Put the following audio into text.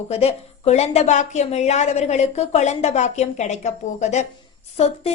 போகுது. குழந்தை பாக்கியம் இல்லாதவர்களுக்கு குழந்தை பாக்கியம் கிடைக்க போகுது. சொத்து